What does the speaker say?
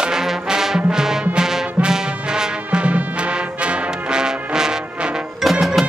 (no speech)